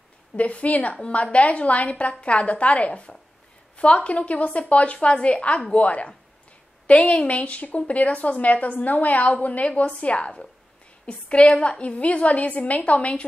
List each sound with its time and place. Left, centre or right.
0.4 s a woman's voice: left